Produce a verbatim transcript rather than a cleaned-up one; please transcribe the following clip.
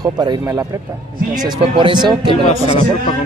Para irme a la prepa. Entonces fue por eso que me lo pasé.